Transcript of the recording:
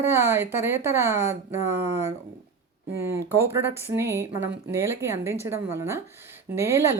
ఇతరేతర cow ప్రొడక్ట్స్ని మనం నేలకి అందించడం వలన నేలలో.